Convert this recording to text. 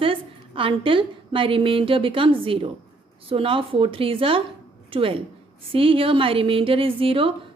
Until my remainder becomes 0. So now 4 3s are 12. See here my remainder is 0.